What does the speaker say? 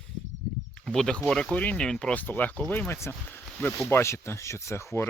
Буде хворе коріння, він просто легко вийметься. Ви побачите, що це хворе.